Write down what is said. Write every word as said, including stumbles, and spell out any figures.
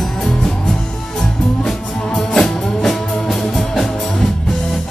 (no speech)